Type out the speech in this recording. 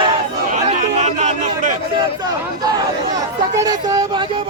सकटे साहेब आगे.